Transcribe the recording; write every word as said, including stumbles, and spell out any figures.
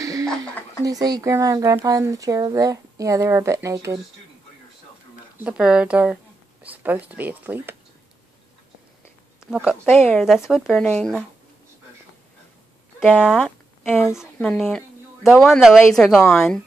Do you see Grandma and Grandpa in the chair over there? Yeah, they're a bit naked. The birds are supposed to be asleep. Look up there, that's wood burning. That is my name. The one the laser's on.